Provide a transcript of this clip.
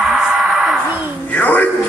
Here we